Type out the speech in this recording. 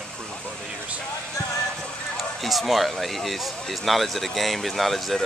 Improve over the years? He's smart. Like his knowledge of the game, his knowledge of